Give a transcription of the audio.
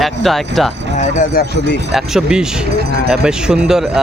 একটা একটা। হ্যাঁ, এটা 120। 120। বেশ সুন্দর।